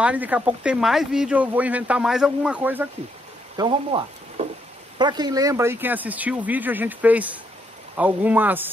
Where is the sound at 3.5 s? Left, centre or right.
Centre.